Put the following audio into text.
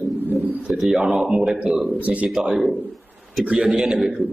Jadi ana murid telu, sing sitok iku diguyoni ngene mbek guru.